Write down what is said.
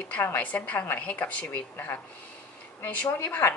ทางใหม่เส้นทางใหม่ให้กับชีวิตนะคะ ในช่วงที่ผ่าน